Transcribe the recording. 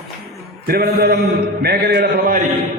തിരുവനന്തപുരം മേഖലയുടെ പ്രഭാരി.